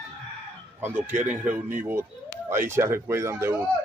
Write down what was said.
Cuando quieren reunir votos, ahí se recuerdan de uno.